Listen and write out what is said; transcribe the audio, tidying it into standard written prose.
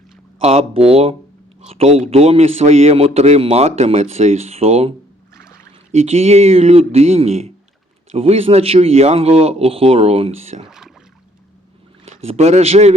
Або хто в домі своєму триматиме цей сон, і тієї людині визначу янгола-охоронця. Збереже.